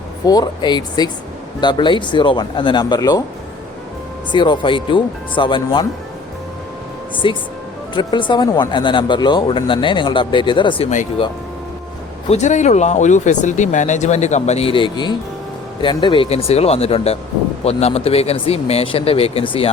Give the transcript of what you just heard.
4868801 എന്ന നമ്പറിലോ 0527167771 എന്ന നമ്പറിലോ ഉടൻ തന്നെ നിങ്ങളുടെ അപ്ഡേറ്റ് ചെയ്ത റെസ്യൂം അയക്കുക. ഫുജൈറയിലുള്ള ഒരു ഫെസിലിറ്റി മാനേജ്മെൻറ്റ് കമ്പനിയിലേക്ക് രണ്ട് വേക്കൻസികൾ വന്നിട്ടുണ്ട്. ഒന്നാമത്തെ വേക്കൻസി മേസന്റെ വേക്കൻസിയാണ്.